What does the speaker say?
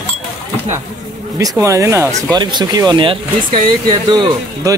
कितना? 20 को बनाइदिनु न, गरिब छु के गर्ने यार। 20 का एक या दो? दो।